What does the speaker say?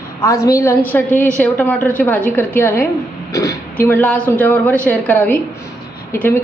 आज मी लंचसाठी शेव टमाटरची भाजी करते आहे. ती म्हटलं आज तुमच्याबरोबर शेअर करावी. इथे मी.